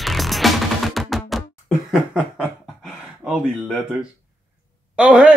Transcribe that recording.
Al die letters. Oh hey!